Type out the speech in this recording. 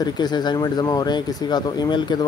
तरीके से असाइनमेंट जमा हो रहे हैं, किसी का तो ईमेल के द्वारा।